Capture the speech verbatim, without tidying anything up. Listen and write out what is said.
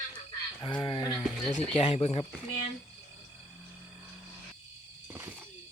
อ่าเดี๋ยวสิแกะให้เบิ่งครับ แมน